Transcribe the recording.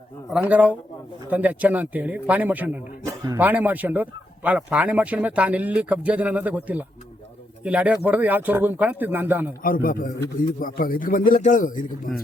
ರಂಗರಾವ್ ತಂದೆ ಅಚ್ಚಣ್ಣ ಅಂತೇಳಿ ಪಾಣಿ ಮಾಡ್ಸ್ಕೊಂಡ. ಪಾಣಿ ಮಾಡ್ಸ್ಕೊಂಡು, ಪಾಣಿ ಮಾಡ್ಸ್ಕೊಂಡ ಮೇಲೆ ತಾನು ಎಲ್ಲಿ ಕಬ್ಜಾ ದಿನ ಅನ್ನೋದು ಗೊತ್ತಿಲ್ಲ. ಇಲ್ಲಿ ಅಡಿಯೋಕೆ ಬರೋದು ಯಾವ ಚೊರ ಭೂಮಿ ಕಾಣುತ್ತೆ, ಇದು ನಂದ ಅನ್ನೋದು. ಅವ್ರು ಇದಕ್ಕೆ ಬಂದಿಲ್ಲ ಅಂತ ಹೇಳು ಇದಕ್ಕೆ.